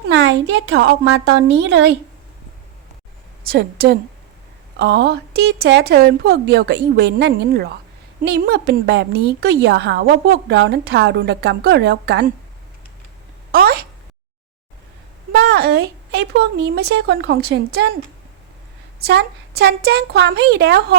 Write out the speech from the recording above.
นายเรียกเขาออกมาตอนนี้เลย เฉินเจิ้น อ๋อ ที่แท้เธอเป็นพวกเดียวกับอีเวนนั่นงั้นเหรอ ในเมื่อเป็นแบบนี้ก็อย่าหาว่าพวกเรานั้นทารุณกรรมก็แล้วกัน โอ๊ย บ้าเอ้ย ไอ้พวกนี้ไม่ใช่คนของเฉินเจิ้น ฉันแจ้งความให้แล้วโฮ